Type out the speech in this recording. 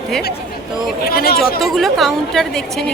তো এখানে যতগুলো কাউন্টার দেখছেন।